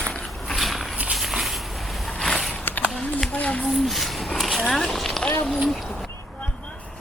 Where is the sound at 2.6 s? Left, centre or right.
Left.